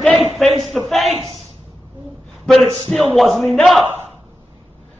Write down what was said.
Day face to face. But it still wasn't enough.